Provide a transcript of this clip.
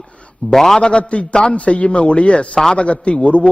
பாதகத்தை தான் செய்யுமே ஒழிய சாதகத்தை ஒருபோதும்.